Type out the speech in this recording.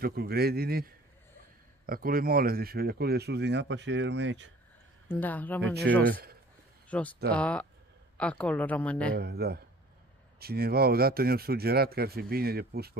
Locul grădinii, acolo e moale, deci acolo de sus vine apa și rămâne aici. Da, rămâne deci, jos. Jos, da. Acolo rămâne. Da, da. Cineva odată ne-a sugerat că ar fi bine de pus pe